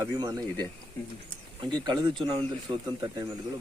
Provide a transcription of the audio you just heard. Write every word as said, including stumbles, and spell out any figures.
ಅಭಿಮಾನ ಇದೆ. ಹಾಗೆ ಕಳೆದ ಚುನಾವಣೆಯಲ್ಲಿ ಸೋತಂತ ಟೈಮಲ್ಲಿ.